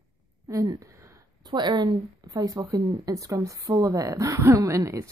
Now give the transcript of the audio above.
And Twitter and Facebook and Instagram's full of it at the moment. It's